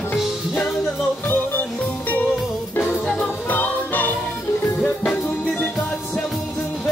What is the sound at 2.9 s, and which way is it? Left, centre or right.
Music, left.